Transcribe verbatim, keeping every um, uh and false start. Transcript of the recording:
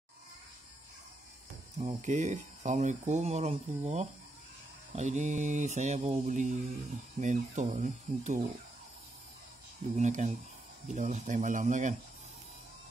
Okey, assalamualaikum warahmatullahi. Hari ini saya baru beli mentol ni untuk digunakan bila lah time malam lah kan.